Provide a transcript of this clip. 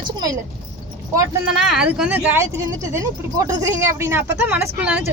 வச்சுக்கோமயில போட்டிருந்தேனா அதுக்கு வந்து காயத்ரி இருந்துட்டு இது என்ன இப்படி போட்டிருக்கிறீங்க அப்படின்னு அப்பதான் மனசுக்குள்ள நினைச்சு.